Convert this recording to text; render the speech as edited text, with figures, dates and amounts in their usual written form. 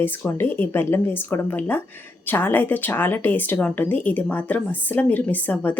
వేసుకోండి. ఈ బెల్లం వేసుకోవడం వల్ల చాలా అయితే చాలా టేస్ట్గా ఉంటుంది. ఇది మాత్రం అస్సలు మీరు మిస్ అవ్వద్దు.